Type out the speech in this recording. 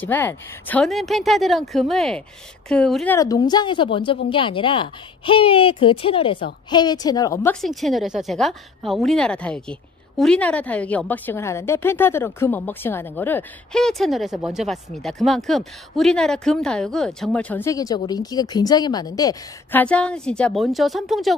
지만 저는 펜타드럼 금을 그 우리나라 농장에서 먼저 본 게 아니라 해외 그 채널에서, 해외 채널 언박싱 채널에서 제가 우리나라 다육이 언박싱을 하는데 펜타드럼 금 언박싱 하는 거를 해외 채널에서 먼저 봤습니다. 그만큼 우리나라 금 다육은 정말 전 세계적으로 인기가 굉장히 많은데 가장 진짜 먼저 선풍적으로.